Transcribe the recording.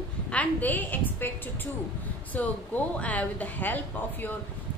and they expect too. So go with the help of your